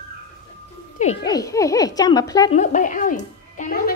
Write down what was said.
ហេហេហេចាំមួយផ្លែតមើលបេះឲ្យ។